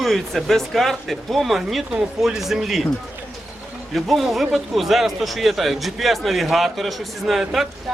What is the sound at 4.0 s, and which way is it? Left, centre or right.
A man's voice, centre.